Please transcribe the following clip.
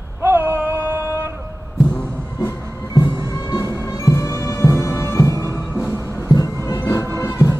Por.